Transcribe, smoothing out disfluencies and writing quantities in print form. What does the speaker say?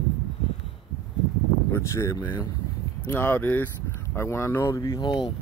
But yeah, man. You know how it is. Like when I know to be home.